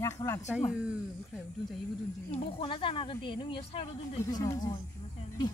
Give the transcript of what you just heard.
जायो बोख्लायाव दोनजायो दोनजायो। बख'ना जानो हागोन दे नों इयाव सायावल' दोनदो।